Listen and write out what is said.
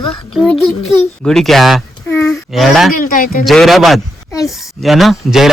గుడికా? ఏడా? జహీరాబాద్. ఏనా?